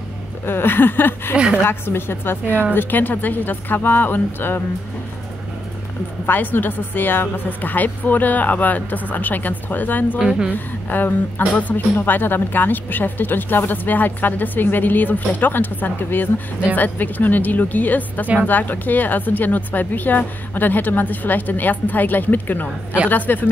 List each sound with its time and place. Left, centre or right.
0.5 s a woman's voice: left
1.3 s speech: right
1.6 s a woman's voice: left
6.2 s speech: left
10.1 s a woman's voice: centre
10.5 s speech: left
18.2 s speech: right
18.5 s speech: left